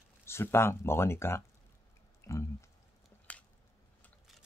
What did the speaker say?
술빵 먹으니까.